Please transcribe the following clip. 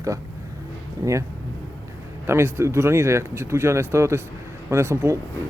Nie? Tam jest dużo niżej, jak tu gdzie one stoją, to jest, one są.